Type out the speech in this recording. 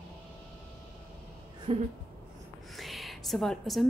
Szóval az.